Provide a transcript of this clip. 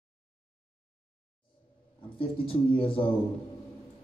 I'm 52 years old.